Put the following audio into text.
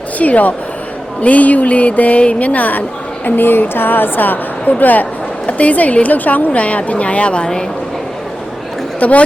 ရှိတော့လေယူလေသိမ်းမျက်နှာအနေထားအစကိုအတွက်အသေးစိတ်လေးလှုပ်ရှားမှုတိုင်းကပညာရပါတယ်သဘော။